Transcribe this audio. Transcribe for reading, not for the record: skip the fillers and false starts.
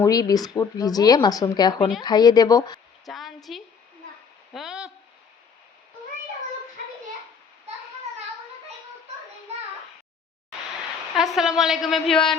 মুড়ি বিস্কুট ভিজিয়ে মাসুমকে এখন খাইয়ে দেব। চা আনছি। হ্যাঁ। আসসালামু আলাইকুম এভরিওয়ান।